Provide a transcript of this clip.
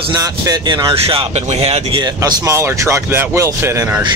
Not fit in our shop, and we had to get a smaller truck that will fit in our shop.